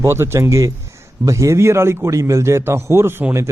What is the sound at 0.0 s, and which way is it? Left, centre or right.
A man's voice, right.